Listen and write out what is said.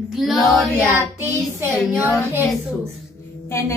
Gloria a ti, Señor Jesús. En